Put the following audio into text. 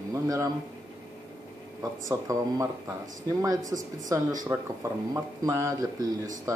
Номером 20 марта. Снимается специально широкоформатно для плейлиста.